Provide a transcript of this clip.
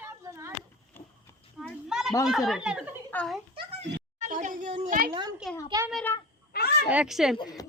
Bouncer. Camera. Action.